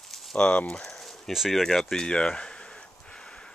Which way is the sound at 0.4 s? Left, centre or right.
Left.